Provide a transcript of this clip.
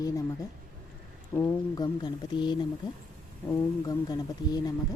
நமக. ஓம் கம் கணபதியே நமக. ஓம் கம் கணபதியே நமக.